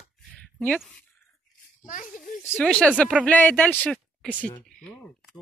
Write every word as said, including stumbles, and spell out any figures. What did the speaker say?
Нет? Все, сейчас заправляй дальше косить.